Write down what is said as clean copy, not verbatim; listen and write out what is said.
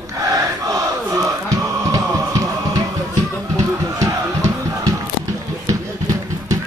Czy ten powie do świętej pamięci, czy nie pojedzie.